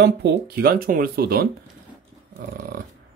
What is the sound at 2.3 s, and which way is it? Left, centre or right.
Dog, right.